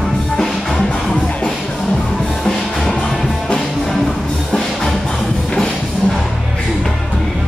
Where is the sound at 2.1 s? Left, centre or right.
Centre.